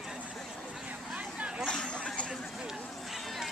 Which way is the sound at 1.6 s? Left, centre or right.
Centre.